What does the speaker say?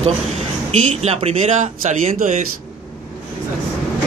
Y la primera saliendo es.